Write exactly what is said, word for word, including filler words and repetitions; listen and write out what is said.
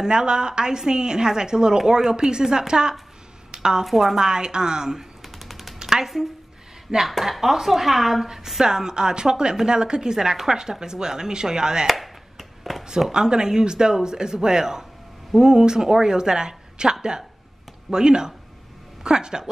Vanilla icing. It has like the little Oreo pieces up top uh, for my um, icing. Now, I also have some uh, chocolate vanilla cookies that I crushed up as well. Let me show y'all that. So I'm gonna use those as well. Ooh, some Oreos that I chopped up. Well, you know, crunched up.